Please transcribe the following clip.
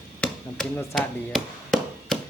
น้ำจิ้มรสชาติดีครับ